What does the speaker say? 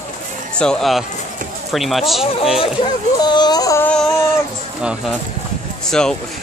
So, pretty much. So.